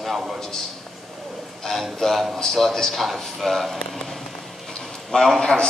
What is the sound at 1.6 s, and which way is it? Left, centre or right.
A man's voice, centre.